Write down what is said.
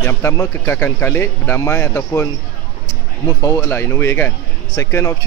Yang pertama, kekalkan Khalid, berdamai ataupun move forward lah in a way kan. Second option.